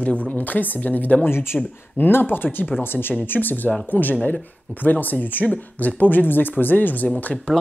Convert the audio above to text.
Je voulais vous le montrer, c'est bien évidemment YouTube. N'importe qui peut lancer une chaîne YouTube. Si vous avez un compte Gmail, vous pouvez lancer YouTube. Vous n'êtes pas obligé de vous exposer. Je vous ai montré plein